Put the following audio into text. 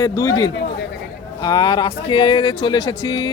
2 দিন। আর আজকে চলে এসেছি।